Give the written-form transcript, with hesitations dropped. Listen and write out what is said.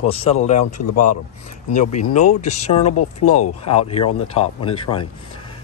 Will settle down to the bottom, and there'll be no discernible flow out here on the top when it's running.